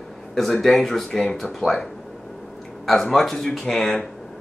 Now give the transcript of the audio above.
Is a dangerous game to play. As much as you can.